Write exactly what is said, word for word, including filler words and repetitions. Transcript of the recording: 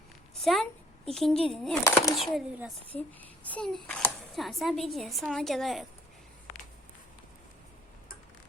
Sen ikinciydin, değil mi? Şimdi şöyle biraz atayım. Seni tamam, sen birinciydin. Sana ceza yok.